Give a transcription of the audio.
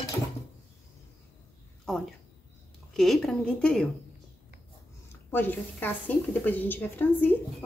Olha, ok? Pra ninguém ter erro. Bom, a gente vai ficar assim, porque depois a gente vai franzir.